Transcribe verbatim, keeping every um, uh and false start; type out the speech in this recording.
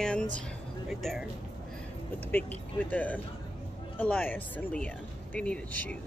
And right there with the big, with the Elias and Leah. They needed shoes.